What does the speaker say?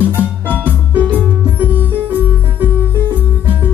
(no speech)